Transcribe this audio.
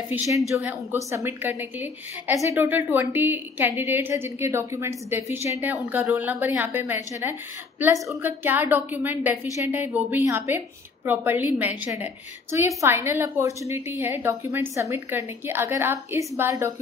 Deficient जो है उनको सबमिट करने के लिए। ऐसे टोटल 20 कैंडिडेट्स हैं जिनके डॉक्यूमेंट्स डेफिशिएंट हैं, उनका रोल नंबर यहाँ पे मेंशन है, प्लस उनका क्या डॉक्यूमेंट डेफिशिएंट है वो भी यहाँ पे प्रॉपरली मेंशन है। तो ये फाइनल अपॉर्चुनिटी है डॉक्यूमेंट सबमिट करने की। अगर आप इस बार डॉक्यूमेंट